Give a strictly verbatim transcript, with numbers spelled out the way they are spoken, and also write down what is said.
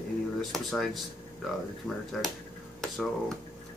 Any of this besides uh, the Chimeratech. So.